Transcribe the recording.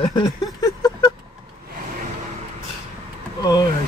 Oh.